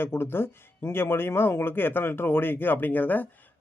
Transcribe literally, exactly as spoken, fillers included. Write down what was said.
கொடுத்து இங்கே மூலியமாக உங்களுக்கு எத்தனை லிட்டர் ஓடிருக்கு அப்படிங்கிறத.